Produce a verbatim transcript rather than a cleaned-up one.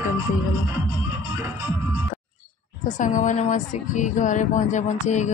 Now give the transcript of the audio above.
କେମିତି ହେଇଗଲା। ତ ସାଙ୍ଗମାନେ, ମୁଁ ଆସିକି ଘରେ ପହଞ୍ଚା ପହଞ୍ଚି ହେଇଗଲି।